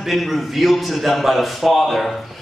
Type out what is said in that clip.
Been revealed to them by the Father.